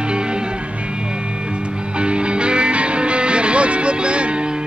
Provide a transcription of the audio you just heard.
You got a roach clip, man?